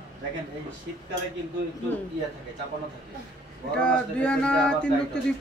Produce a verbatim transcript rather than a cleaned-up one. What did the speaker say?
দেখেন এই শীতকালে কিন্তু একটু ইয়ে থাকে, চাপানো থাকে। এটা দুই আনা তিন রত্তি দুই।